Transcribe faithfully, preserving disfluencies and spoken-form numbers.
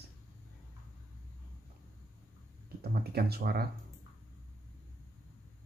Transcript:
Kita matikan suara.